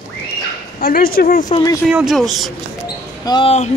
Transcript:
And this different for me, Senor Juice.